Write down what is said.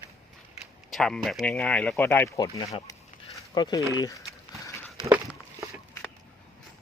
ชำแบบง่าย ๆ แล้วก็ได้ผลนะครับ ก็คือ